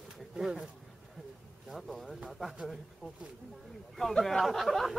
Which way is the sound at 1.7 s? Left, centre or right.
Centre.